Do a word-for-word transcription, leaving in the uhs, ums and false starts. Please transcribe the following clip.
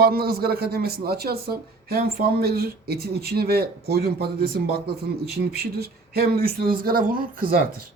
Fanlı ızgara kademesini açarsan hem fan verir, etin içini ve koyduğun patatesin baklatının içini pişirir. Hem de üstüne ızgara vurur, kızartır.